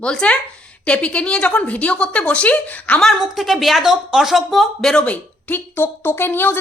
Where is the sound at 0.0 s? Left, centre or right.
Centre.